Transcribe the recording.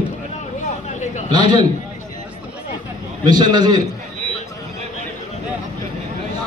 Rajan, mister Nazeer.